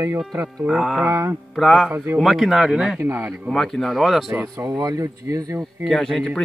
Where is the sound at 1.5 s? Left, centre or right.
Centre.